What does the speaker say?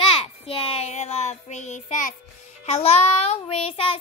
Yay, I love Recess. Hello, Recess.